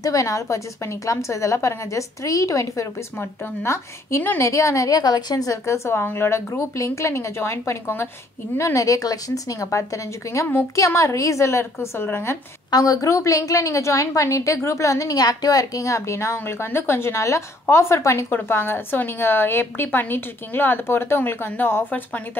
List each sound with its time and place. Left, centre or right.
0.0 s a woman's voice: left
12.7 s a woman's voice: left